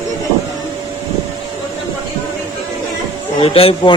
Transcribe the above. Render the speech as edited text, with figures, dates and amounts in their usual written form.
ওইটাই।